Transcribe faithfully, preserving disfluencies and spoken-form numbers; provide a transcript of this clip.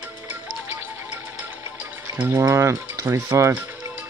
Come on, twenty-five.